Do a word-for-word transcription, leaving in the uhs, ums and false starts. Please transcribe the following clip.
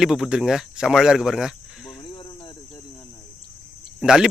அல்லிப்பூ பூத்துருங்க, செம்ம அழகாக இருக்குது பாருங்கள். இந்த அல்லி.